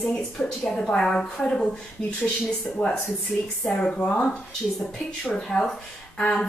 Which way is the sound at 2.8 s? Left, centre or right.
Left.